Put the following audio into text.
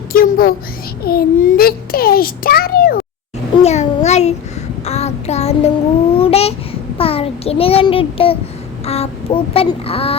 കഴിക്കുമ്പോ എന്ത് ടേസ്റ്റാറിയോ. ഞങ്ങൾ ആക്രാന്തം കൂടെ പാർക്കിന് കണ്ടിട്ട് അപ്പൂപ്പൻ.